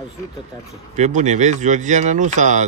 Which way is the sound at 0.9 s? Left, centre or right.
Right.